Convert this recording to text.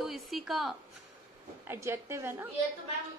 इसी का एडजेक्टिव है ना। ये तो मैम।